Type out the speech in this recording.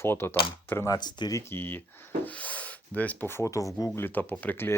Фото там 13 рік її. Десь по фото в гуглі та по приклеї.